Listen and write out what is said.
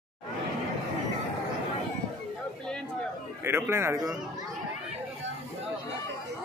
Aeroplane అదిగో.